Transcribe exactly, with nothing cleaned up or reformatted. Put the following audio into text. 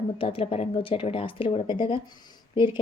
ముత్తాతల పరంగా వచ్చేటువంటి ఆస్తులు కూడా పెద్దగా వీరికి.